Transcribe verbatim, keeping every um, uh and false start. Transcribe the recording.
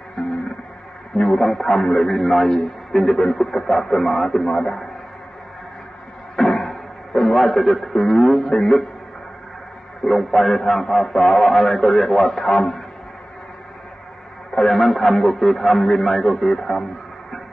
อยู่ทั้งธรรมและวินัยจึงจะเป็นพุทธศาสนาขึ้นมาได้ เป็นว่าจะจะถือให้ลึก ลงไปในทางภาษาว่าอะไรก็เรียกว่าธรรม ถ้าอย่างนั้นธรรมก็คือธรรมวินัยก็คือธรรม